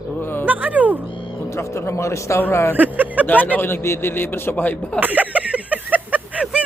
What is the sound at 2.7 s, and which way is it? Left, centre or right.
Speech, right.